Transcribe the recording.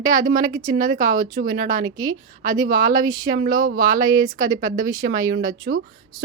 అంటే అది మనకి చిన్నది కావచ్చు వినడానికి. అది వాళ్ళ విషయంలో వాళ్ళ ఏజ్కి అది పెద్ద విషయం అయ్యుండొచ్చు.